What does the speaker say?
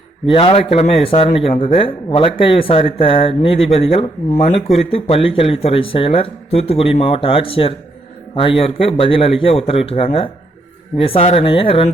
வியாழக்கிழமை விசாரணைக்கு வந்தது. வழக்கை விசாரித்த நீதிபதிகள் மனு குறித்து பள்ளிக்கல்வித்துறை செயலர், தூத்துக்குடி மாவட்ட ஆட்சியர் ஆகியோருக்கு பதிலளிக்க உத்தரவிட்டிருக்காங்க. விசாரணையை 2.